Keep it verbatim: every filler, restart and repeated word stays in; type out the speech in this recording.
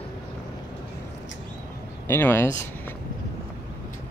Anyways.